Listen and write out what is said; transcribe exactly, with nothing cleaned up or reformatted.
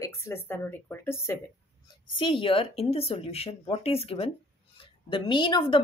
X less than or equal to seven. See here in the solution what is given? The mean of the